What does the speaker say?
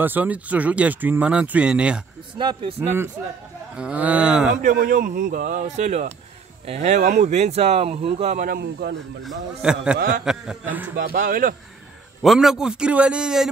Basi wami tsojo dja shitwini mana ntsueneha. Snap, snap, snap. Wamde mwenye muhunga, uselewa. Ehe, wamupvendza muhunga, mana muhunga normalement, ça va. Na mtru baba, welo. Wamna kufikiri wale, yani